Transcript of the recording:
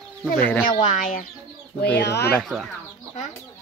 Nó về đây. Hoài à. Nó về rồi đây các bạn. Hả?